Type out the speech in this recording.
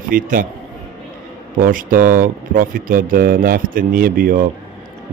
Profita, pošto profit od nafte nije bio.